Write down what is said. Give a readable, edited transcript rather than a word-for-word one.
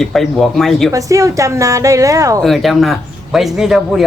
ไปบวกไม่อยู่ ปลาซิวจำนาได้แล้ว เออจำนะไปมีแต่ผู้เดียว